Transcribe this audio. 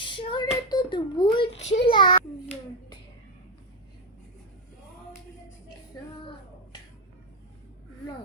তো বলছিলাম। 7, 9।